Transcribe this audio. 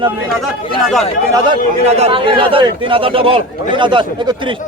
3000, 3000, 3000, 3000, 3000, 3000 double, 3000 31।